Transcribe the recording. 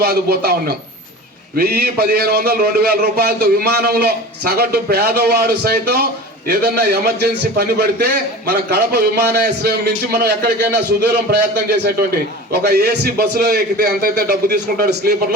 పోతా ఉన్నాం. 1000, 1500, 2000 రూపాయలతో విమానంలో సగటు పేదవాడు సైతం ఏదన్నా ఎమర్జెన్సీ పని పడితే మన కడప విమానాశ్రయం నుంచి మనం ఎక్కడికైనా సుదూరం ప్రయత్నం చేసేటువంటి ఒక ఏసీ బస్సులో ఎక్కితే ఎంతైతే డబ్బు తీసుకుంటాడు స్లీపర్లో.